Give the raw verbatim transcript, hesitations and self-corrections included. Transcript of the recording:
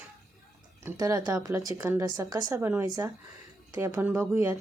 तर आता आपला चिकन रस्सा कसा बनवायचा ते आपण बघूयात.